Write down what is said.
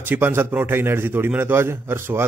अच्छी पांच सात परोठा की नाड़ सी तोड़ी मैंने तो आज, और स्वाद।